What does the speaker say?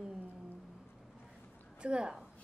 这个啊。